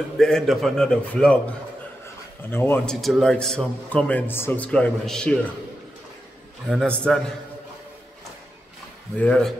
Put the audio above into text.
The end of another vlog, and I want you to like, some comment, subscribe and share. You understand? Yeah.